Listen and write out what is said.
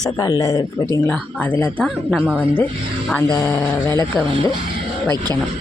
தோசைக்கல்லில் இருக்குது பார்த்தீங்களா, அதில் தான் நம்ம வந்து அந்த விளக்க வந்து வைக்கணும்.